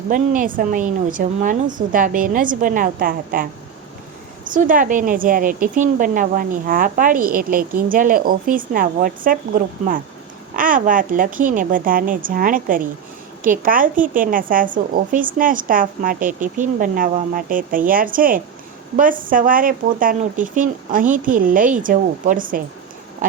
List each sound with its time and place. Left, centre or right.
0.1 s speech: right
4.5 s speech: right